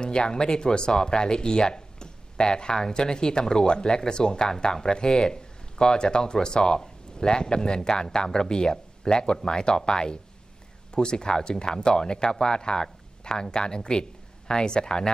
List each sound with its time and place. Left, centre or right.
0.0 s speech: left